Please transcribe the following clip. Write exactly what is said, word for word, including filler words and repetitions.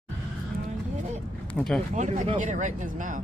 You wanna get it? Okay. I wonder if I can get it right in his mouth.